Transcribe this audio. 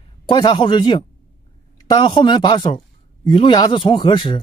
观察后视镜，当后门把手与路牙子重合时，